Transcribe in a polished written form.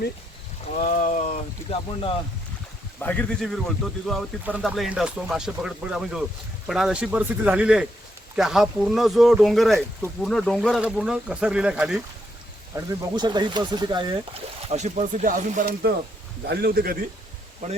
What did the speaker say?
तिथे आपण भागीरथीची विहीर बोलतो, तिथून तिथपर्यंत आपला एंड असतो. मासे पकडत पकडत आपण जातो. पण आज अशी परिस्थिती झालेली आहे की हा पूर्ण जो डोंगर आहे तो पूर्ण डोंगर आता पूर्ण घसरलेला आहे खाली. आणि तुम्ही बघू शकता ही परिस्थिती काय आहे. अशी परिस्थिती अजूनपर्यंत झाली नव्हती कधी. पण.